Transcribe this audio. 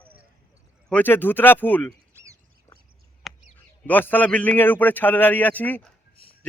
হয়েছে ধুতরা ফুল। 10তলা বিল্ডিং এর উপরে ছাদে দাঁড়িয়ে আছি।